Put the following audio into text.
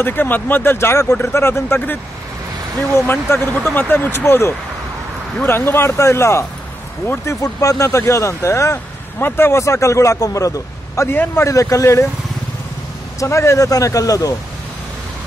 ಅದಕ್ಕೆ ಮಧ್ಯ ಮಧ್ಯದಲ್ಲಿ ಜಾಗ ಕೊಟ್ಟಿರ್ತಾರೆ, ಅದನ್ನ ತೆಗೆದು ನೀವು ಮಣ್ಣು ತೆಗೆದ್ಬಿಟ್ಟು ಮತ್ತೆ ಮುಚ್ಬೋದು. ಇವ್ರು ಹಂಗೆ ಮಾಡ್ತಾ ಇಲ್ಲ, ಪೂರ್ತಿ ಫುಟ್ಪಾತ್ನ ತೆಗಿಯೋದಂತೆ, ಮತ್ತೆ ಹೊಸ ಕಲ್ಗಳು ಹಾಕೊಂಬರೋದು. ಅದು ಏನು ಮಾಡಿದೆ ಕಲ್ಲು ಹೇಳಿ? ಚೆನ್ನಾಗೇ ಇದೆ ತಾನೇ ಕಲ್ಲದು.